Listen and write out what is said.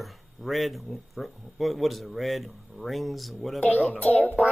Red, what is it? Red rings, whatever. I don't know.